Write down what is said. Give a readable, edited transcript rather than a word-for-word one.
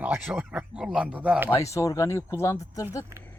Aysa kullandı da. Aysa Organik'i kullandırdık.